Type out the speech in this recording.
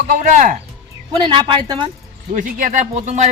કહું ને. કોને ના પાડી તમને? ડોશી કહેતા પોતું મારી.